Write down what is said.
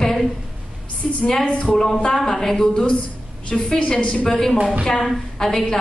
Si tu niaises trop longtemps, marin d'eau douce, je fish and chipperai mon camp avec la.